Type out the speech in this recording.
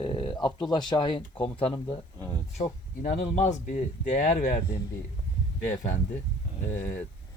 Abdullah Şahin komutanım da Evet. çok inanılmaz bir değer verdiğim bir beyefendi.